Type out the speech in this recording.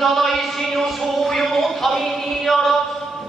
大師女性世の民にあらず。